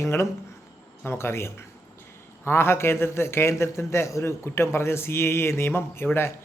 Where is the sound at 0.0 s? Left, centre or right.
Left.